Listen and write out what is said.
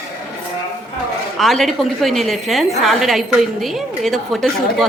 Already పొంగిపోయినాయి friends, already అయిపోయింది. ఏదో photo shoot.